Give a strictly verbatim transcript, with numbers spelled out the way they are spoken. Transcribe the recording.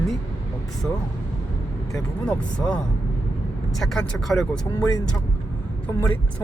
있니? 없어. 대부분 없어. 착한 척 하려고 속물인 척, 속물이.